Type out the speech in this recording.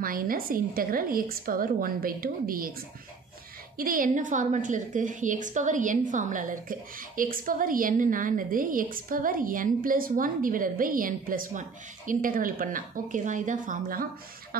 Minus integral x power 1 by 2 dx. இது என்ன ஃபார்மேட்டில் இருக்குது? X power n ஃபார்முலாவில் இருக்குது. X power என்னன்னா என்னது? X power n plus 1 divided by n plus 1 integral பண்ணால், ஓகேவா? இதான் ஃபார்முலா.